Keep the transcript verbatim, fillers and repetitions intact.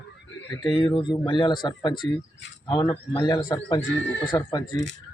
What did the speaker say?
అయితే ఈరోజు మల్యాల సర్పంచి, అవన మల్యాల సర్పంచి, ఉప సర్పంచి.